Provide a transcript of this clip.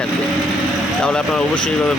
থাকবে। তাহলে আপনারা অবশ্যই এইভাবে।